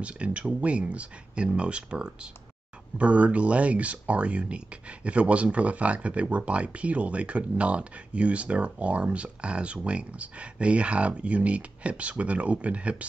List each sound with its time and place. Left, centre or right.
0.0 s speech: right
3.0 s speech: right